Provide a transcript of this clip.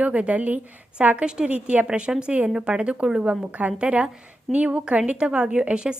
ಉದ್ಯೋಗದಲ್ಲಿ ಸಾಕಷ್ಟು ರೀತಿಯ ಪ್ರಶಂಸೆಯನ್ನು ಪಡೆದುಕೊಳ್ಳುವ ಮುಖಾಂತರ ನೀವು ಖಂಡಿತವಾಗಿಯೂ ಯಶಸ್ಸು.